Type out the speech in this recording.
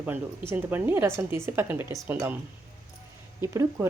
ఈ చింతపండుని రసం తీసి పక్కన పెట్టేసుకుందాం. ఇప్పుడు కూర.